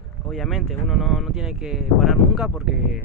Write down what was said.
Obviamente, uno no tiene que parar nunca porque